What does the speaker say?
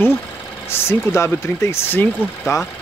5W35, tá?